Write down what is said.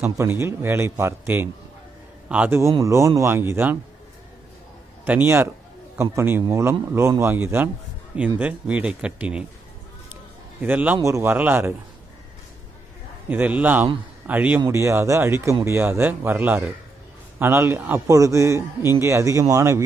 கம்பெனியில் வேலை பார்த்தேன். அதுவும் லோன் வாங்கி தான், தனியார் கம்பெனி மூலம் லோன் வாங்கி தான் இந்த வீடை கட்டினேன். இதெல்லாம் ஒரு வரலாறு. இதெல்லாம் அழிய முடியாத, அழிக்க முடியாத வரலாறு. ஆனால் அப்பொழுது இங்கே அதிகமான